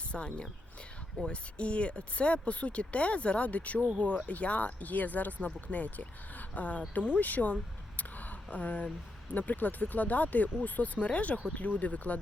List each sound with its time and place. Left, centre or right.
0.1 s speech: left
7.9 s a sound: left
9.3 s speech: left